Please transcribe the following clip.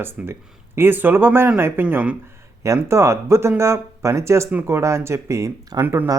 చేస్తుంది. ఈ సులభమైన నైపుణ్యం ఎంతో అద్భుతంగా పనిచేస్తుంది కూడా అని చెప్పి అంటున్నారు.